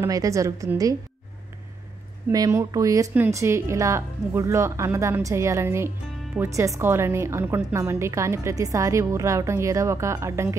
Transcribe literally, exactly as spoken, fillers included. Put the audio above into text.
అయితే జరుగుతుంది. మేము టూ ఇయర్స్ నుంచి ఇలా గుడిలో అన్నదానం చేయాలని, పూజ చేసుకోవాలని అనుకుంటున్నామండి. కానీ ప్రతిసారి ఊరు రావటం ఏదో ఒక అడ్డంకి.